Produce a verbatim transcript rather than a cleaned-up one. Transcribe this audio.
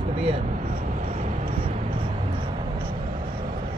To be in.